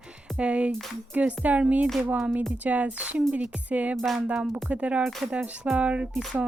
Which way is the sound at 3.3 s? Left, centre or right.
Right.